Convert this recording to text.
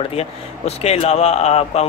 पड़ती है। उसके अलावा आपका।